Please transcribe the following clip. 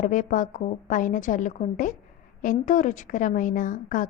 కరివేపాకు పైన చల్లుకుంటే ఎంతో రుచికరమైన.